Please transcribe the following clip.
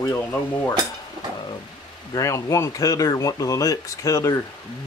Wheel no more. Ground one cutter, went to the next cutter.